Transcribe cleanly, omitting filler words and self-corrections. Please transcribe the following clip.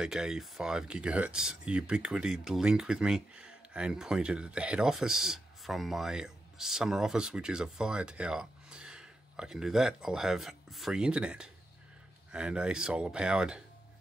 Take a 5 gigahertz Ubiquiti link with me and point it at the head office from my summer office, which is a fire tower. I can do that. I'll have free internet and a solar powered.